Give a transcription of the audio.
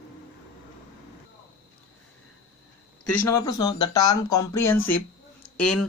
30 নম্বর প্রশ্ন, the term comprehensive in